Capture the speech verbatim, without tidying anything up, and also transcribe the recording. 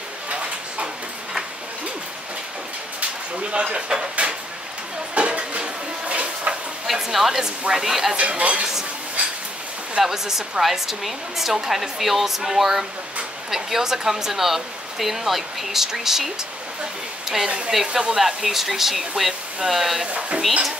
It's not as bready as it looks. That was a surprise to me. It still kind of feels more like gyoza comes in a thin like pastry sheet, and they fill that pastry sheet with the meat.